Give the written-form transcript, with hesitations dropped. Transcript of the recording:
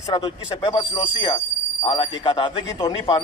Στρατιωτικής επέμβασης της Ρωσίας, αλλά και η καταδίκη των ΗΠΑ.